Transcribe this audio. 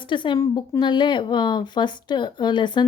First sem ಬುಕ್ನಲ್ಲೇ first lesson.